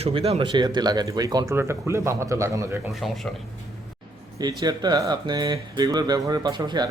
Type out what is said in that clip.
সুবিধা, আমরা সেই হাতে লাগাই দিব। এই কন্ট্রোলারটা খুলে বাম হাতে লাগানো যায়, কোনো সমস্যা নেই। এই চেয়ারটা আপনি রেগুলার ব্যবহারের পাশাপাশি।